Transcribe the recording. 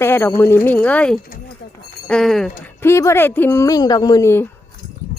แต่ดอกมื้อนี้มิ่งเอ้ย เออ พี่บ่ได้ถิ่มมิ่งดอกมื้อนี้